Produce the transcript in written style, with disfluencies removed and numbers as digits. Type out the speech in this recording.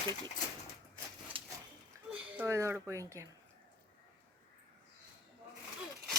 ഓ, ഇതോടെ പോയി നിൽക്കുകയാണ്.